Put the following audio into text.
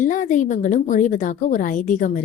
எல்லா தெய்வங்களும் உறைவதாக ஒரு ஐதீகம்.